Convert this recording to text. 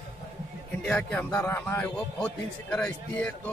India के अंदर आना है, वो बहुत दिन से करे। इसलिए एक दो।